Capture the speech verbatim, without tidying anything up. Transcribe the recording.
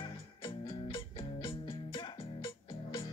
(no speech)